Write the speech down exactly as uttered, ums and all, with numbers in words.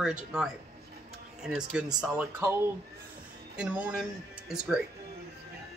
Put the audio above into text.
Fridge at night, and it's good and solid cold in the morning. It's great.